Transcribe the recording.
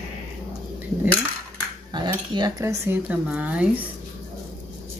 Entendeu? Aí aqui acrescenta mais.